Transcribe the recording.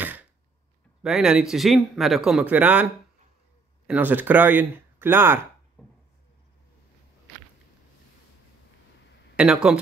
Bijna niet te zien, maar daar kom ik weer aan. En dan is het kruien klaar. En dan komt